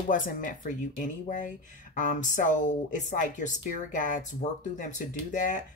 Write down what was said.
It wasn't meant for you anyway. So it's like your spirit guides work through them to do that.